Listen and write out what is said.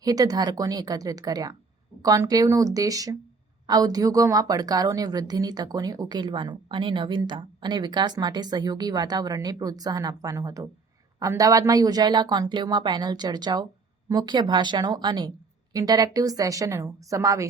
હિતધારકોને એકત્રિત કર્યા. કોન્ક્લેવનો ઉદ્દેશ્ય આ ઉદ્યોગોમાં પડકારો અને વૃદ્ધિની તકોને ઉકેલવાનો અને નવીનતા અને વિકાસ માટે સહયોગી વાતાવરણને પ્રોત્સાહન આપવાનો હતો. અમદાવાદમાં યોજાયેલા કોન્ક્લેવમાં પેનલ ચર્ચાઓ, મુખ્ય ભાષણો અને ઇન્ટરેક્ટિવ સેશનનો સમાવેશ.